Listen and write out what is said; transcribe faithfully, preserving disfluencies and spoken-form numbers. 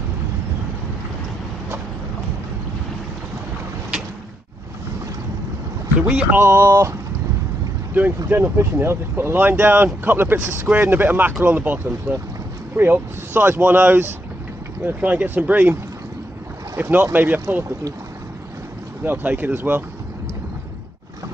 So we are doing some general fishing now. Just put a line down, a couple of bits of squid and a bit of mackerel on the bottom. So three hooks, size one O's. I'm going to try and get some bream. If not, maybe a pollock or two. They'll take it as well.